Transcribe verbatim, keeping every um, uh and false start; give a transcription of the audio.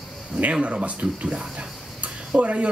Non è una roba strutturata. Ora io